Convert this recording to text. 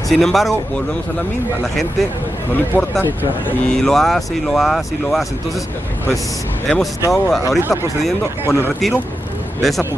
Sin embargo, volvemos a la misma, la gente no le importa, sí, claro. Y lo hace y lo hace y lo hace. Entonces, pues hemos estado ahorita procediendo con el retiro de esa